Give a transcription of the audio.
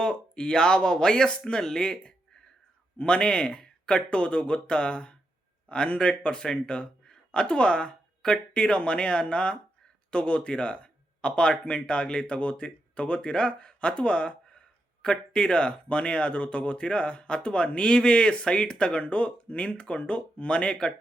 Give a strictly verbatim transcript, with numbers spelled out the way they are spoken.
ಯಾವ ವಯಸ್ಸಿನಲ್ಲಿ ಮನೆ ಕಟ್ಟೋದು ಗೊತ್ತಾ? Hundred percent. ಅಥವಾ ಕಟ್ಟಿರೋ ಮನೆಯನ್ನು ತಗೋತೀರಾ? ಅಪಾರ್ಟ್ಮೆಂಟ್ ಆಗಲಿ ತಗೋತಿ ತಗೋತೀರಾ ಅಥವಾ ಕಟ್ಟಿರೋ ಮನೆ ಆದರೂ ತಗೋತೀರಾ, ಅಥವಾ ನೀವೇ ಸೈಟ್ ತಗೊಂಡು ನಿಂತ್ಕೊಂಡು ಮನೆ ಕಟ್.